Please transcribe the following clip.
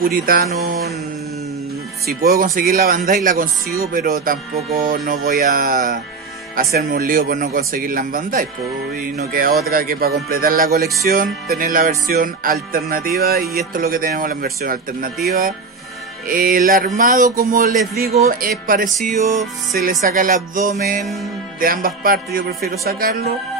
Puritano, si puedo conseguir la Bandai la consigo, pero tampoco no voy a hacerme un lío por no conseguirla en Bandai, pues, y no queda otra que para completar la colección tener la versión alternativa, y esto es lo que tenemos, la versión alternativa. El armado, como les digo, es parecido, se le saca el abdomen de ambas partes, yo prefiero sacarlo.